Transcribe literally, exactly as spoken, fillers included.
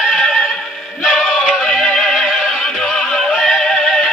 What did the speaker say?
Noel, Noel.